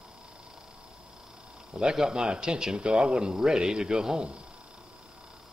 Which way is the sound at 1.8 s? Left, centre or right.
Centre.